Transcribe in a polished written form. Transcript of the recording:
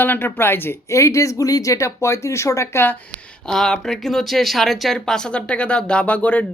এন্টারপ্রাইজে। এই ড্রেসগুলি যেটা 3500 টাকা, আপনার কিন্তু হচ্ছে 4,500-5,000 টাকা দাবাগরের।